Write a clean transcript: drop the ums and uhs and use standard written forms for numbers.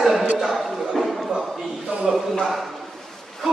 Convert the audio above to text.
Lầm nghiêm trọng trong việc áp dụng pháp luật, vì trong luật thương mại.